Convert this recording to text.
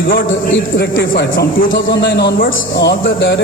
Got it rectified from 2009 onwards. All the direct.